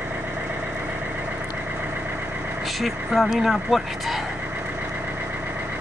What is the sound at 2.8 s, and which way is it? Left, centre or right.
Speech, centre.